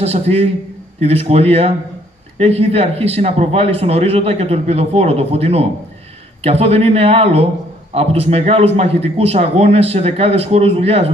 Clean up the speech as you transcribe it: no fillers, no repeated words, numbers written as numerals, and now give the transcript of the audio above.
Σε αυτή τη δυσκολία έχει ήδη αρχίσει να προβάλλει στον ορίζοντα και το ελπιδοφόρο, το φωτεινό. Και αυτό δεν είναι άλλο από τους μεγάλους μαχητικούς αγώνες σε δεκάδες χώρους δουλειάς.